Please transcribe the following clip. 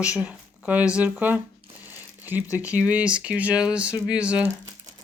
Кайзерка. Хліб такий виїзький взяли собі за.